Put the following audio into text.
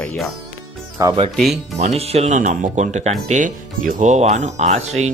కాబట్టి మనుష్యులను నమ్ముకుంట కంటే యెహోవాను ఆశ్రయించు.